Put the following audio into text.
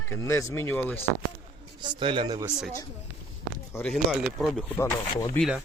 Не змінювались, стеля не висить. Оригінальний пробіг у даного автомобіля.